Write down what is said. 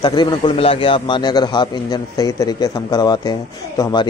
तकरीबन कुल मिला के आप माने अगर हाफ इंजन सही तरीके से हम करवाते हैं तो हमारी।